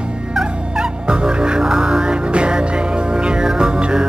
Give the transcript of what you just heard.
I'm getting into.